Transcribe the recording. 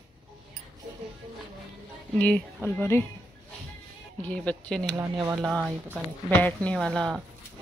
ये अलमारी, ये बच्चे नहलाने वाला, ये पता नहीं बैठने वाला।